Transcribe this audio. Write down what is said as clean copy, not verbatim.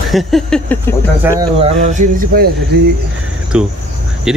Hotel saya orang sini sih Pak ya, jadi Tuh. Jadi